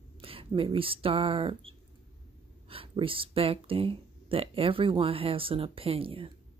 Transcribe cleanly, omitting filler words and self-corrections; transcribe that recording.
May we start respecting that everyone has an opinion.